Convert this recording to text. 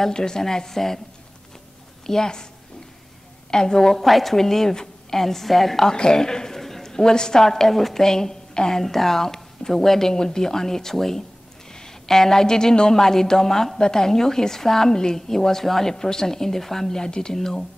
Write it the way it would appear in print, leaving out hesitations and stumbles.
Elders, and I said, yes. And they were quite relieved and said, okay, we'll start everything and the wedding will be on its way. And I didn't know Malidoma, but I knew his family. He was the only person in the family I didn't know.